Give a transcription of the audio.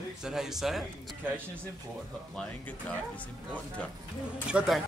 Is that how you say it? Education is important, but playing guitar is important. Sure thing.